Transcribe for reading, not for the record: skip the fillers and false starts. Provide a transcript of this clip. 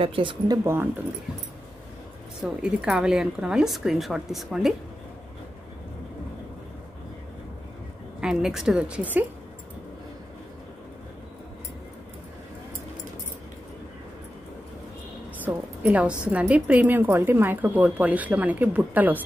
చేసుకుంటే బాగుంటుంది. సో ఇది కావాలి అనుకున్న వాళ్ళు స్క్రీన్ షాట్ తీసుకోండి. అండ్ నెక్స్ట్ ఇది వచ్చేసి సో ఇలా వస్తుందండి. Premium quality micro gold పాలిష్లో మనకి బుట్టలు వస్తాయి.